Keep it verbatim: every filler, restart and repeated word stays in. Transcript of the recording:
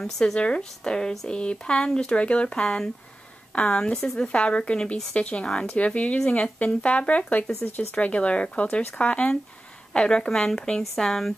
Scissors. There's a pen, just a regular pen. Um, this is the fabric you're going to be stitching onto. If you're using a thin fabric, like this is just regular quilter's cotton, I would recommend putting some